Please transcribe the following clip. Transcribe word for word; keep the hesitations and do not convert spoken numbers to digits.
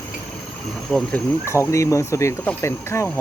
นะรวมถึงของดีเมืองสุรินทร์ก็ต้องเป็นข้าวหอม